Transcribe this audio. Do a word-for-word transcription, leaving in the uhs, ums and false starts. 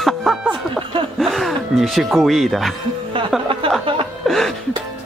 你是故意的。